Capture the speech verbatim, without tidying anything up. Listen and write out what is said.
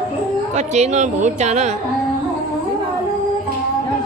Có chế nó bổ cha nó.